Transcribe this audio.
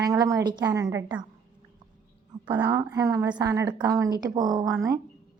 സാധനങ്ങൾ മേടിക്കാനുണ്ട് കേട്ടോ. അപ്പോൾ നമ്മൾ സാധനം എടുക്കാൻ വേണ്ടിയിട്ട് പോവാന്ന്.